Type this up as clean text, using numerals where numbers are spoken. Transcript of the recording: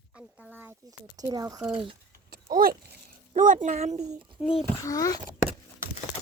อันตรายที่สุดที่เราเคย อุ้ย ลวดน้ำบีหนีบขา